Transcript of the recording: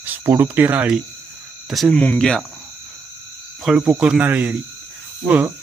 Spodoptera अळी, तसेच मुंग्या, फळ पोखरणारी अळी व.